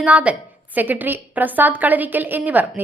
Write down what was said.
നാഥൻ, സെക്രട്ടറി പ്രസാദ് കളരിക്കൽ എന്നിവർ.